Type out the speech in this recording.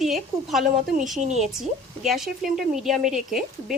দিয়ে খুব ভালো মতো মিশিয়ে নিয়েছি। গ্যাসের ফ্লেমটা মিডিয়ামে রেখে বেশ।